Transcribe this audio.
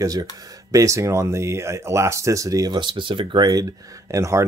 Because you're basing it on the elasticity of a specific grade and hardness.